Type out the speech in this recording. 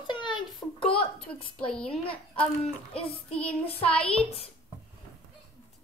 One thing I forgot to explain is the inside.